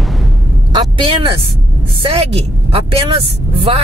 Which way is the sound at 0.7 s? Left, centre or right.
Centre.